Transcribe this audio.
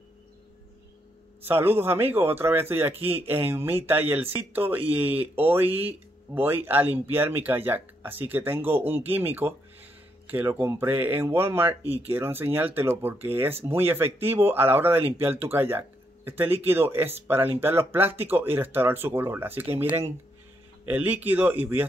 Saludos amigos, otra vez estoy aquí en mi tallercito y hoy voy a limpiar mi kayak. Así que tengo un químico que lo compré en Walmart y quiero enseñártelo porque es muy efectivo a la hora de limpiar tu kayak. Este líquido es para limpiar los plásticos y restaurar su color. Así que miren el líquido y voy a